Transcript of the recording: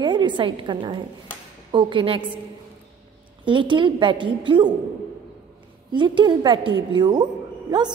Recite करना है। Okay, next, Little Betty Blue. Little Betty Blue lost.